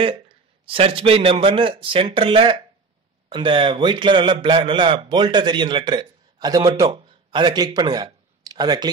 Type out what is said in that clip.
Search by நம்பர்னு சென்டரில் அந்த ஒயிட் கலர் நல்லா பிளாக் நல்லா போல்ட்டாக தெரியும் அந்த லெட்ரு, அதை மட்டும் அதை கிளிக் பண்ணுங்கள். அதை கிளிக்.